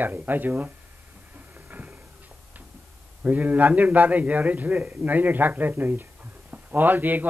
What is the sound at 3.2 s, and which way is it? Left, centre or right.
A man's voice, right.